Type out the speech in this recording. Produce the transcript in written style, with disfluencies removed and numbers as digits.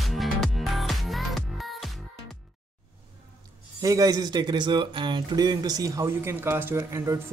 Hey guys, it's TechRacer, and today we're going to see how you can cast your Android